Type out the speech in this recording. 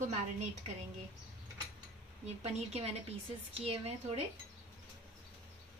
को मैरिनेट करेंगे। ये पनीर के मैंने पीसेस किए हुए हैं थोड़े।